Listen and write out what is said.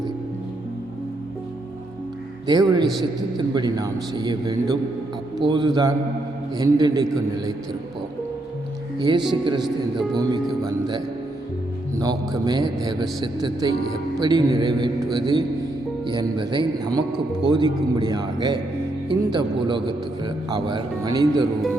தேவனுடைய சித்தத்தின்படி நாம் செய்ய வேண்டும். அப்போதுதான் என்றென்றைக்கும் நிலைத்திருப்போம். இயேசு கிறிஸ்து இந்த பூமிக்கு வந்த நோக்கமே தேவ சித்தத்தை எப்படி நிறைவேற்றுவது என்பதை நமக்கு போதிக்கும்படியாக இந்த பூலோகத்துக்கு அவர் மனித ரூபம்.